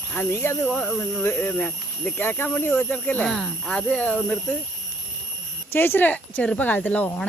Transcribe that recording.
ആ, നീ അത് ഇത് കേൾക്കാൻ വേണ്ടി ചോദിച്ചല്ലേ, അത് നിർത്ത്. ചേച്ചിയുടെ ചെറുപ്പകാലത്തുള്ള ഓണം.